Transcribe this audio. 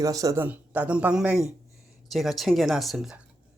제가 쓰던 다른 방맹이 제가 챙겨놨습니다.